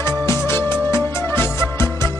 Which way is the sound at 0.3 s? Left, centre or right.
Left.